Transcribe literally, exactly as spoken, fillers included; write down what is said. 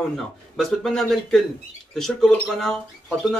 بس بتمنى من الكل تشتركوا بالقناة، حطوا لنا.